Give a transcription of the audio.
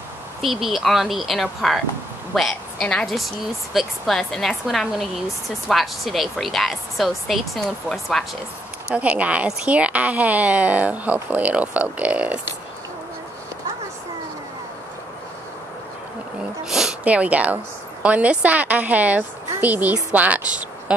Phebe on the inner part wet, and I just use Fix Plus, and that's what I'm going to use to swatch today for you guys. So stay tuned for swatches. Okay guys, here I have, hopefully it'll focus. There we go. On this side I have Phebe swatched.